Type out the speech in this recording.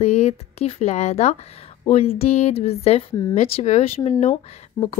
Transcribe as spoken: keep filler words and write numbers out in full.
بسيط كيف العادة ولذيذ بزاف ما تشبعوش منه.